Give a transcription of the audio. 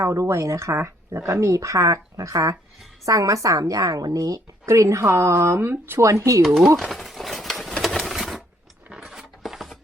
วด้วยนะคะ แล้วก็มีผักนะคะ สั่งมา3อย่างวันนี้ กลิ่นหอมชวนหิว